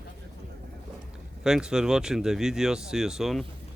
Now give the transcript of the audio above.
Thanks for watching the videos. See you soon.